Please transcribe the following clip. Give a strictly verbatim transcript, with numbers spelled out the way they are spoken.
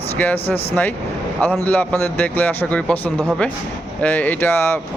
Scratches নাই। আলহামদুলিল্লাহ, আপনাদের দেখলে আশা করি পছন্দ হবে। এটা।